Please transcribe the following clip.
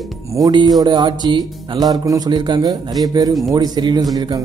மோடியோட ஆட்சி நல்லா இருக்குன்னு சொல்லியிருக்காங்க, நிறைய பேர் மோடி சரியில்லைன்னு சொல்லியிருக்காங்க.